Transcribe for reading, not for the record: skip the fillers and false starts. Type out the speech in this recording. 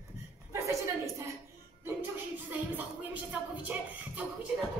Wracajcie na miejsce. Do niczego się nie przyznajemy, zachowujemy się całkowicie, całkowicie naturalnie.